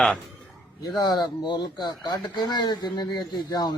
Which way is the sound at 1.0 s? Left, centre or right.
Left.